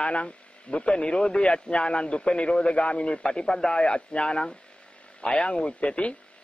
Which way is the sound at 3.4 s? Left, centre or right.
Centre.